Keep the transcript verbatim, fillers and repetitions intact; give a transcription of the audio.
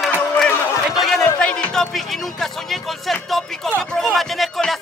Estoy en el Trending Topic y nunca soñé con ser tópico. ¿Qué problema tenés con la